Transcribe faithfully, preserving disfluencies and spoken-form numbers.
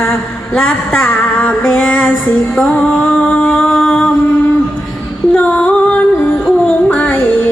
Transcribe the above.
หลับตาแม่สิกอม นอนอุ้มไอ